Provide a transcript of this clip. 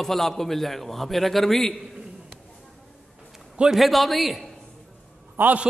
फल आपको मिल जाएगा वहां पे रहकर भी। कोई भेदभाव नहीं है। आप।